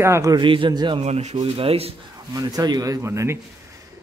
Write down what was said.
आएको रिजन चाहिँ I'm gonna show you guys, I'm gonna tell you guys भन्दा नि।